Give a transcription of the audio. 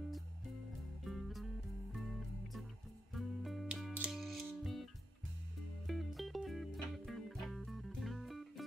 (no speech)